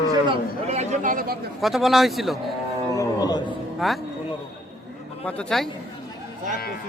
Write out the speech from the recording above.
কত বলা হয়েছিল? হ্যাঁ, কত চাই?